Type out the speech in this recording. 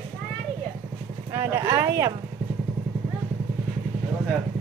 Ada ayam.